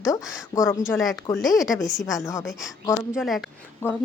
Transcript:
গরম জল অ্যাড করলেই এটা বেশি ভালো হবে। গরম জল।